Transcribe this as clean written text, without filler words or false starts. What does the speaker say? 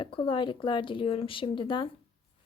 Kolaylıklar diliyorum şimdiden.